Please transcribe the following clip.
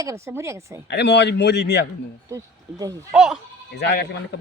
গেছে, মরে গেছে। আরে মরি মরি নি এখনো। তুই দেখিস। ও। এই জায়গা মানে।